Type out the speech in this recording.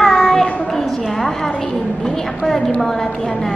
Hai, aku Kezia. Hari ini aku lagi mau latihan.